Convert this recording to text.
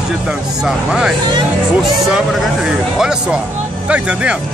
De dançar mais o samba da Grande Rio. Olha só, tá entendendo?